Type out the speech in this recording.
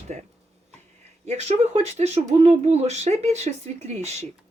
Якщо ви хочете, щоб воно було ще більше світліше,